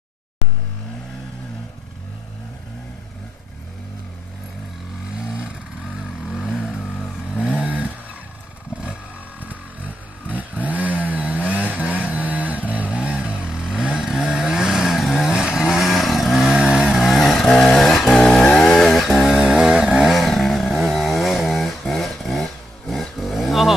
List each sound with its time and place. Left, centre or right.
5.8 s vehicle: centre
7.4 s vehicle: right
9.5 s chainsaw: right; by 15.4 s centre
15.8 s vehicle: centre
16.5 s vehicle: centre
18.8 s chainsaw: centre
20.1 s chainsaw: centre